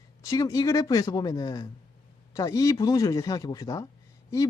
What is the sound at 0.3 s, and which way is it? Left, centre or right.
Speech, centre.